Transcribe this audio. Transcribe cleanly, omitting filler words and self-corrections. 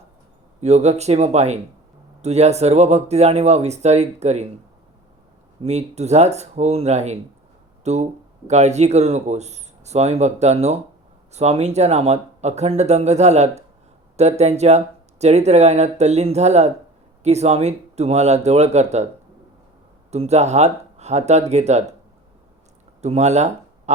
योगक्षेम पाहीन. तुझ्या सर्व भक्ती जाणीवा विस्तारित करीन. मी तुझाच होऊन राहीन. तू काळजी करू नकोस. स्वामी भक्तांनो, स्वामींच्या नामात अखंड दंग झालात तर त्यांच्या चरित्रगायनात तल्लीन झालात की स्वामी तुम्हाला जवळ करतात, तुमचा हात हातात घेतात, तुम्हाला.